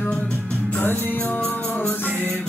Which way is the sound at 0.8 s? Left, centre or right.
Left.